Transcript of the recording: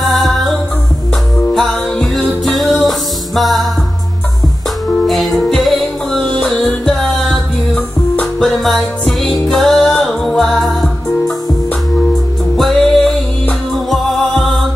How you do smile, and they will love you, but it might take a while. The way you walk.